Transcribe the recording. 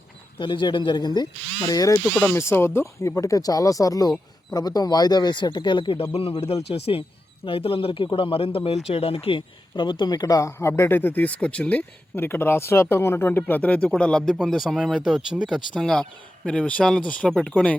తెలియజేయడం జరిగింది. మరి ఏ రైతు కూడా మిస్ అవ్వద్దు. ఇప్పటికే చాలాసార్లు ప్రభుత్వం వాయిదా వేసి ఎట్టకేలకి డబ్బులను విడుదల చేసి రైతులందరికీ కూడా మరింత మేలు చేయడానికి ప్రభుత్వం ఇక్కడ అప్డేట్ అయితే తీసుకొచ్చింది. మరి ఇక్కడ రాష్ట్ర వ్యాప్తంగా ఉన్నటువంటి ప్రతి రైతు కూడా లబ్ధి పొందే సమయం అయితే వచ్చింది. ఖచ్చితంగా మీరు ఈ విషయాలను దృష్టిలో పెట్టుకొని.